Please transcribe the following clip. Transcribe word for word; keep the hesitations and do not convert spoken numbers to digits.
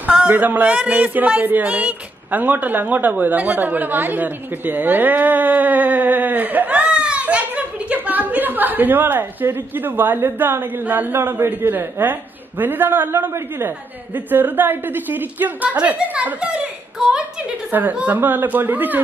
ഇത് നമ്മളെ സ്നേഹിക്കുന്ന ശരിയാണ്. അങ്ങോട്ടല്ല, അങ്ങോട്ടാ പോയത്, അങ്ങോട്ടാ പോയത്. കിട്ടിയേ കുഞ്ഞുമോളെ, ശരിക്കും ഇത് വലുതാണെങ്കിൽ നല്ലോണം പേടിക്കൂലേ? ഏ വലുതാണ് നല്ലോണം പേടിക്കൂലേ? ഇത് ചെറുതായിട്ട് ഇത് ശരിക്കും അതെ അതെ സംഭവം നല്ല ക്വാളിറ്റി. ഇത്.